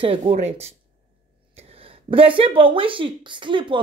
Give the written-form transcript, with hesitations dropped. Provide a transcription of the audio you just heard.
Go rent. But they say, but when she sleep on.